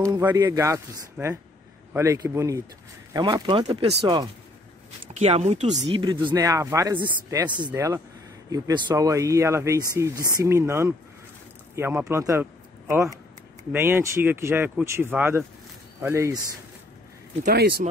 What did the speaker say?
Variegatus, né? Olha aí que bonito. É uma planta, pessoal, que há muitos híbridos, né? Há várias espécies dela. E o pessoal aí, ela veio se disseminando. E é uma planta, ó, bem antiga que já é cultivada. Olha isso. Então é isso, mano.